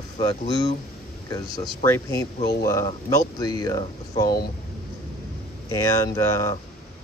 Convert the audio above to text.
Glue, because spray paint will melt the foam, and